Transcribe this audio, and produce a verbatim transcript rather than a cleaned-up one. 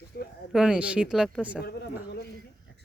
রনি, শীত লাগতেছে?